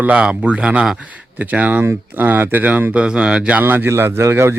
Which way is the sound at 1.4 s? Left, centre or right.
Right.